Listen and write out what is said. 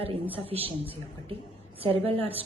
Insufficiency ఒకటి, సెరిబెల్లార్.